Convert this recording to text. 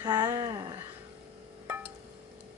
ค่ะ